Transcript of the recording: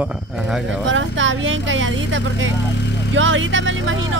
Ajá, cabal. Pero estaba bien calladita porque yo ahorita me lo imagino.